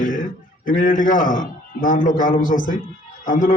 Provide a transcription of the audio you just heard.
ఇమీడియట్గా దాంట్లో కాలమ్స్ వస్తాయి. అందులో.